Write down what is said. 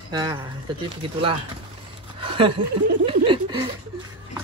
Nah, jadi begitulah.